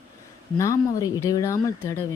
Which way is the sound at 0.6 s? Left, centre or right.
Centre.